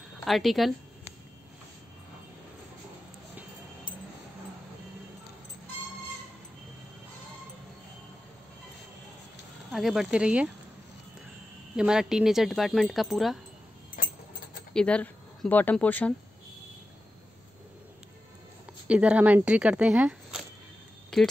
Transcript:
Article. आगे बढ़ते रहिए। ये हमारा टीनेजर डिपार्टमेंट का पूरा इधर बॉटम पोर्शन, इधर हम एंट्री करते हैं किड्स।